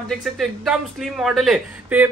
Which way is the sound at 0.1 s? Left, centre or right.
Centre.